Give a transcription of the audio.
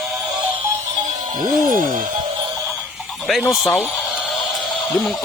โอ้ ไดโนเสาร์ หรือมังก